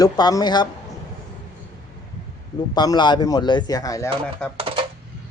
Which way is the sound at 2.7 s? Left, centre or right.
Centre.